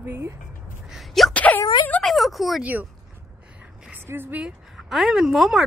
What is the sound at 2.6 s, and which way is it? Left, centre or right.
Speech, centre.